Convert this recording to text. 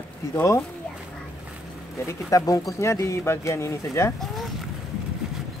Tito. Jadi kita bungkusnya di bagian ini saja.